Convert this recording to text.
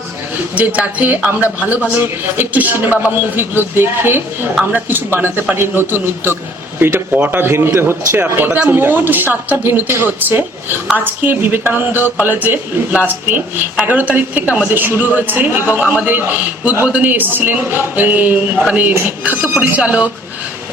যে যাতে আমরা ভালো ভালো একটু সিনেমা বা মুভিগুলো দেখে আমরা কিছু বানাতে পারি নতুন উদ্যোগে। এটা কটা ভেন্যুতে হচ্ছে আর কটা ছবি? এটা মোট 7টা ভেন্যুতে হচ্ছে। আজকে বিবেকানন্দ কলেজের লাস্ট দিন, 11 তারিখ থেকে আমাদের শুরু হয়েছে এবং আমাদের উদ্বোধনে এসেছিলেন মানে বিখ্যাত পরিচালক।